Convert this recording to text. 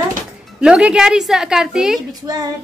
लोग है क्या कार्तिक? बिछुआ है।